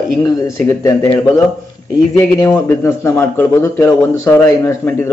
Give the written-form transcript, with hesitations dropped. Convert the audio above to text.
ಹಿಂಗ್ ಸಿಗುತ್ತೆ ಅಂತ ಹೇಳ್ಬೋದು. ಈಸಿಯಾಗಿ ನೀವು ಬಿಸ್ನೆಸ್ನ ಮಾಡ್ಕೊಳ್ಬೋದು. ಕೇವಲ 1,000 ಇನ್ವೆಸ್ಟ್ಮೆಂಟ್ ಇದ್ರೆ.